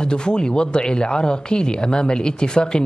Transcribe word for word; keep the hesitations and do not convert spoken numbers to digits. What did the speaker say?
تهدف لوضع العراقيل أمام الاتفاق.